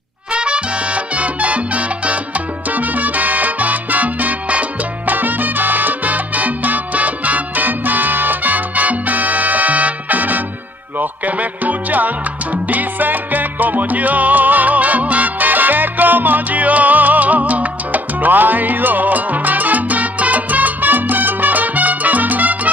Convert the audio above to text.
Los que me escuchan dicen que como yo, no hay dos.